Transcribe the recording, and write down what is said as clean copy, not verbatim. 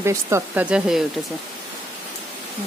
বেশ তরতাজা হয়ে উঠেছে।